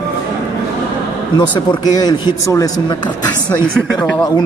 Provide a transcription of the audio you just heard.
No sé por qué el Heatsoul es una cartaza y siempre robaba uno.